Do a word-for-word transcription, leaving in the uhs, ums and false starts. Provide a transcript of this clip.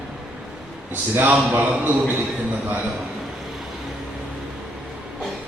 ഇസ്ലാം വളർന്നുകൊണ്ടിരിക്കുന്ന കാലമാണ്.